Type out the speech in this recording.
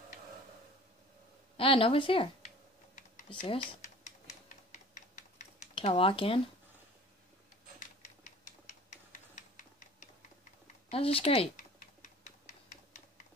Ah, nobody's here. Are you serious? Can I walk in? That's just great.